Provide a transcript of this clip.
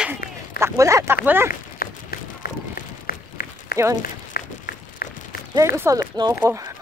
Takbo na, takbo na. Yun. Ngayon ko sa noo ko.